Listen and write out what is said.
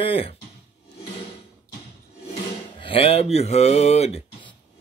Have you heard?